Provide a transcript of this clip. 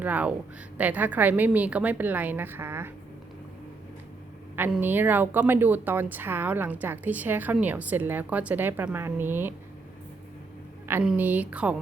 เรา แต่ถ้าใครไม่มีก็ไม่เป็นไรนะคะ อันนี้เราก็มาดูตอนเช้าหลังจากที่แช่ข้าวเหนียวเสร็จแล้วก็จะได้ประมาณนี้ อันนี้ของ